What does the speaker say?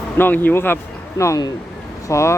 น้องหิวครับน้องขอ